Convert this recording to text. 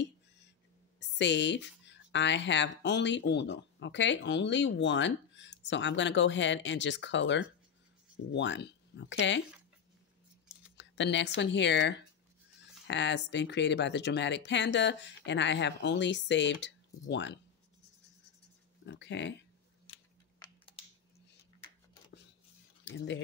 Save. I have only uno, okay? Only one. So I'm going to go ahead and just color one, okay? The next one here has been created by the Dramatic Panda, and I have only saved one, okay? And there